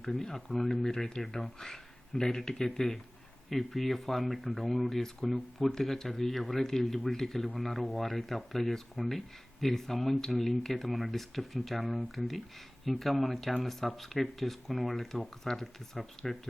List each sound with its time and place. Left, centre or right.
0.0 s speech: centre